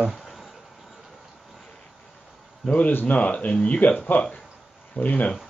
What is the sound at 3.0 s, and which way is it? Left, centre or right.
Speech, left.